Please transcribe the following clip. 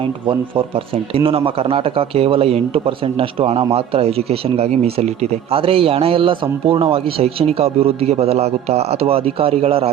14%. ಇನ್ನು ನಮ್ಮ ಕರ್ನಾಟಕ ಕೇವಲ 8%ನಷ್ಟು ಹಣ ಮಾತ್ರ ಎಜುಕೇಶನ್ಗಾಗಿ ಮೀಸಲಿಟ್ಟಿದೆ. ಆದರೆ ಈ ಹಣ ಎಲ್ಲ ಸಂಪೂರ್ಣವಾಗಿ ಶೈಕ್ಷಣಿಕ ಅಭಿವೃದ್ಧಿಗೆ ಬದಲಾಗುತ್ತಾ ಅಥವಾ ಅಧಿಕಾರಿಗಳ